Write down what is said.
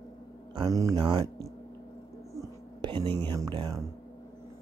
I'm not pinning him down.